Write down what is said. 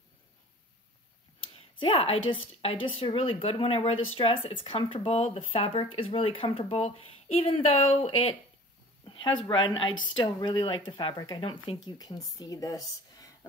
So yeah, I just feel really good when I wear this dress. It's comfortable. The fabric is really comfortable. Even though it has run, I still really like the fabric. I don't think you can see this.